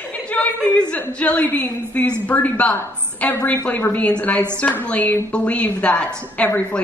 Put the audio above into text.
Enjoying these jelly beans, these Bertie Bott's every flavor beans, and I certainly believe that every flavor.